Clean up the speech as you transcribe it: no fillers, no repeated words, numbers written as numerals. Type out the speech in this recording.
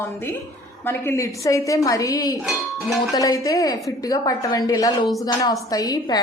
ఉంది. మనకి లిడ్స్ అయితే మరీ మూతలు అయితే ఫిట్గా పట్టవండి, ఇలా లూజ్గానే వస్తాయి.